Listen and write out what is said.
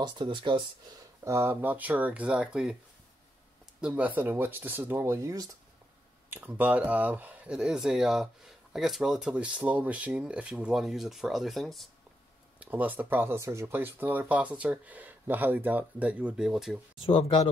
Else to discuss. I'm not sure exactly the method in which this is normally used, but it is a, I guess, relatively slow machine if you would want to use it for other things, unless the processor is replaced with another processor, and I highly doubt that you would be able to. So I've got